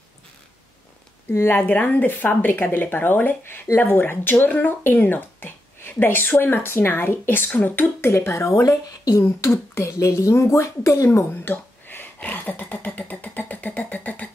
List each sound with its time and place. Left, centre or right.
1.3 s speech: left
11.1 s speech: left